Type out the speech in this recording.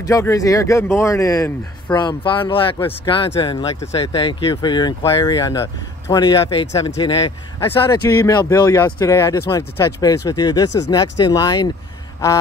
Joe Greasy here. Good morning from Fond du Lac, Wisconsin. I'd like to say thank you for your inquiry on the 20F817A. I saw that you emailed Bill yesterday. I just wanted to touch base with you. This is next in line.